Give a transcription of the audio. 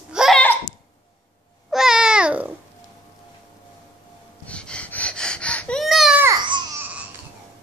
Wow! No!